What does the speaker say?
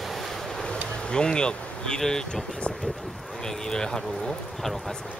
용역 일을 좀 했습니다. 용역 일을 하러 갔습니다.